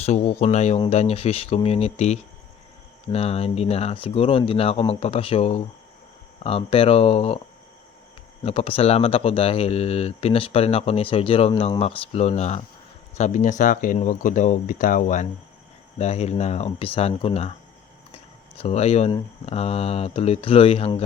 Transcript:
Suko ko na yung Danio Fish Community na hindi na, siguro hindi na ako magpapashow. Pero nagpapasalamat ako dahil pinush pa rin ako ni Sir Jerome ng Max Flow na sabi niya sa akin, wag ko daw bitawan dahil na umpisahan ko na. So ayun, tuloy-tuloy hanggang